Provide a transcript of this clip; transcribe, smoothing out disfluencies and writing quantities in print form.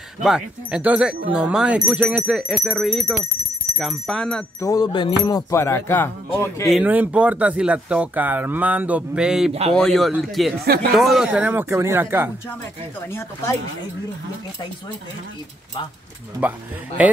Va, entonces nomás escuchen este ruidito. Campana, todos venimos para acá. Okay. Y no importa si la toca Armando, Pey, Pollo, todos tenemos que venir acá. Va.